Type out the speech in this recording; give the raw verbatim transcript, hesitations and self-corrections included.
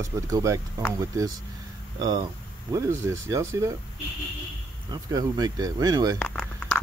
But to go back on with this, uh, what is this? Y'all see that? I forgot who made that. But anyway.